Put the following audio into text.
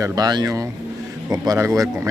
Al baño, comprar algo de comer.